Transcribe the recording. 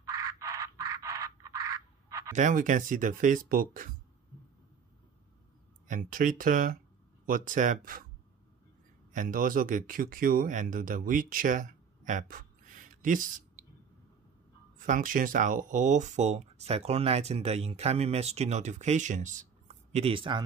Then we can see the Facebook and Twitter, WhatsApp, and also the QQ and the WeChat app. These functions are all for synchronizing the incoming message notifications. It is on.